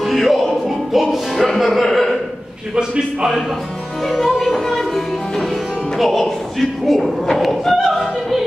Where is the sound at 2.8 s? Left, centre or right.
Right.